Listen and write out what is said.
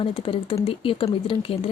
అనేది పెరుగుతుంది. ఈ యొక్క మిథునం కేంద్ర.